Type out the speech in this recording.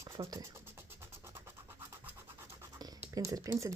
Kwoty 500, 500.